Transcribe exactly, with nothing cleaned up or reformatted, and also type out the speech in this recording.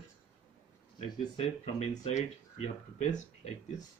Like this shape from inside you have to paste like this.